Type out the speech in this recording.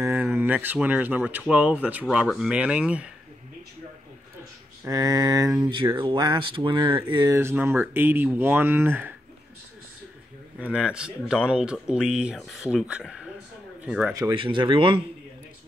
And next winner is number 12. That's Robert Manning. And your last winner is number 81. And that's Donald Lee Fluke. Congratulations, everyone.